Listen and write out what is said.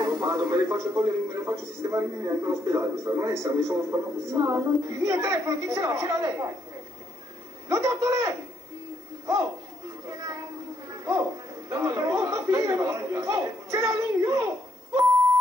Vado, me le faccio togliere, me le faccio sistemare anche all'ospedale questa. Non è mi sono spalmato il sangue. Il mio telefono chi ce l'ha? Ce l'ha lei! L'ho dato lei! Oh! Oh! Oh, oh, ce l'ha lui! Oh!